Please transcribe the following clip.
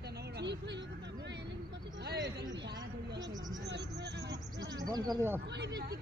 ठीक है लोग पापा, लेकिन कथी। बंद कर दिया। बड़ी बेइज्जती।